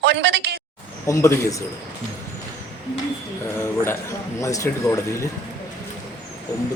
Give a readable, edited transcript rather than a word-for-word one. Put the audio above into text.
9 കേസുകൾ ഇവിടെ മജിസ്ട്രേറ്റ് കോടതിയിൽ 9.